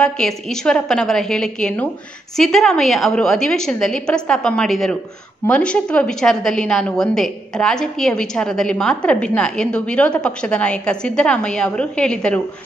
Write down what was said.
KS ಈಶ್ವರಪ್ಪನವರ ಹೇಳಿಕೆಯನ್ನು ಸಿದ್ದರಾಮಯ್ಯ ಅವರು ಅಧಿವೇಶನದಲ್ಲಿ ಪ್ರಸ್ತಾಪ ಮಾಡಿದರು. ಮನುಷ್ಯತ್ವ ವಿಚಾರದಲ್ಲಿ ನಾನು ಒಂದೇ, ರಾಜಕೀಯ ವಿಚಾರದಲ್ಲಿ ಮಾತ್ರ ಭಿನ್ನ ಎಂದು ವಿರೋಧ ಪಕ್ಷದ ನಾಯಕ ಸಿದ್ದರಾಮಯ್ಯ ಅವರು ಹೇಳಿದರು.